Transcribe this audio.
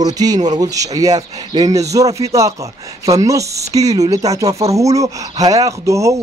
بروتين ولا قلتش ألياف؟ لأن الذرة فيه طاقة، فالنص كيلو اللي انت هتوفره له هياخده هو.